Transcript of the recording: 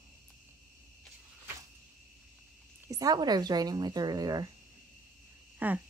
Is that what I was writing with earlier? Huh.